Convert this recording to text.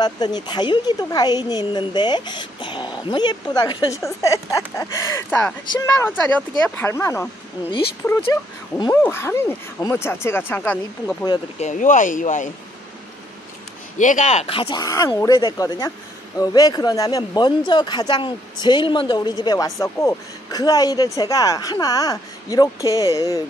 알았더니 다육이도 가인이 있는데 너무 예쁘다 그러셨어요. 자, 10만원짜리 어떻게 해요? 8만원. 20%죠? 어머, 할인이. 어머, 자, 제가 잠깐 이쁜 거 보여드릴게요. 요 아이, 요 아이. 얘가 가장 오래됐거든요. 왜 그러냐면 먼저 가장 제일 먼저 우리 집에 왔었고, 그 아이를 제가 하나 이렇게.